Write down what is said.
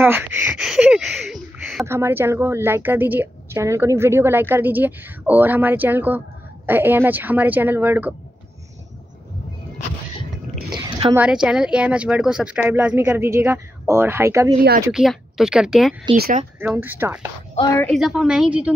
आप हमारे चैनल को लाइक कर दीजिए, चैनल को नहीं वीडियो को लाइक कर दीजिए, और हमारे चैनल को AMH, हमारे चैनल वर्ल्ड को, हमारे channel AMH world को सब्सक्राइब लाजमी कर दीजिएगा। और हाइका भी आ चुकी है, तो करते हैं तीसरा राउंड स्टार्ट। और इस दफ़ा मैं ही जीतूँगी।